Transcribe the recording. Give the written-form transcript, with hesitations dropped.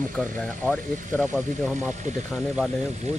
कर रहे हैं। और एक तरफ अभी जो हम आपको दिखाने वाले हैं वो